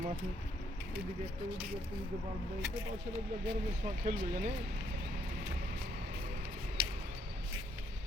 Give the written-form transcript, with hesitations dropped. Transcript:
মাঠে এদিকে একটা ওদিকে একটা যদি বাল্ব দেয় তো ছেলেগুলো গরমের সময় খেলবে জানি।